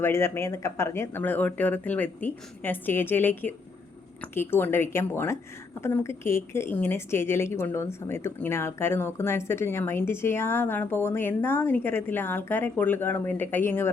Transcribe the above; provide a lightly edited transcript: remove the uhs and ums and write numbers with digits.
വഴി തരണേ എന്നൊക്കെ പറഞ്ഞ് നമ്മൾ ഓഡിറ്റോറിയത്തിൽ എത്തി സ്റ്റേജിലേക്ക് കേക്ക് കൊണ്ട് വയ്ക്കാൻ പോവാണ്. അപ്പോൾ നമുക്ക് കേക്ക് ഇങ്ങനെ സ്റ്റേജിലേക്ക് കൊണ്ടുപോകുന്ന സമയത്തും ഇങ്ങനെ ആൾക്കാർ നോക്കുന്നതനുസരിച്ച് ഞാൻ മൈൻഡ് ചെയ്യാതാണ് പോകുന്നത്. എന്താണെന്ന് എനിക്കറിയത്തില്ല. ആൾക്കാരെ കൂടുതൽ കാണുമ്പോൾ എന്റെ കൈ അങ്ങ്.